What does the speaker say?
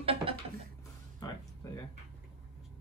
Alright, there you go.